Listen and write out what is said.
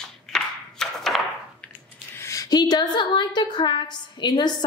He doesn't like the cracks in the